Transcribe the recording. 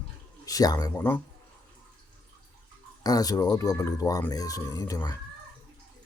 ရှာမယ်ပေါ့နော်အဲ့ဒါဆိုတော့သူကဘယ်လိုသွားမလဲဆိုရင်ဒီမှာ။